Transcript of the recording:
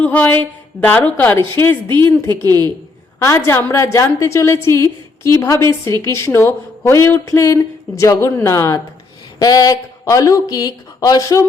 হয় দ্বারকার শেষ দিন থেকে। আজ আমরা জানতে চলেছি কিভাবে শ্রীকৃষ্ণ হয়ে উঠলেন জগন্নাথ। এক অলৌকিক অসম।